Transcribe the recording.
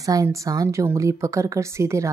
ऐसा इंसान जो उंगली पकड़ कर सीधे।